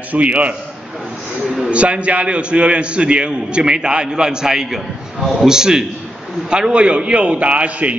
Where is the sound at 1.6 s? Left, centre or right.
Right.